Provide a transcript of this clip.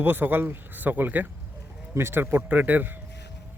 শুভ সকাল সকলকে। মিস্টার পোর্ট্রেটের।